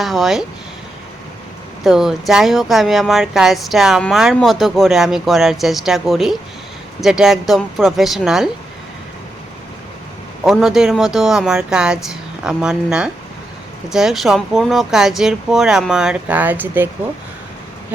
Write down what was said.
হয়। তো যাই হোক, আমি আমার কাজটা আমার মতো করে আমি করার চেষ্টা করি, যেটা একদম প্রফেশনাল, অন্যদের মতো আমার কাজ আমার না। যাই হোক, সম্পূর্ণ কাজের পর আমার কাজ দেখো।